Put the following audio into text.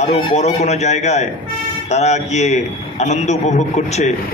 আরও বড় কোনো জায়গায় তারা গিয়ে আনন্দ উপভোগ করছে।